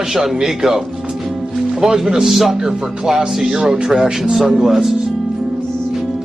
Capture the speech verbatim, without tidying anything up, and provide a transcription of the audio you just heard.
On Nico. I've always been a sucker for classy Eurotrash and sunglasses.